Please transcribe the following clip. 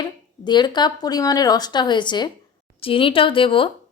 1.5 cup পরিমাণে রসটা হয়েছে। চিনিটাও দেব।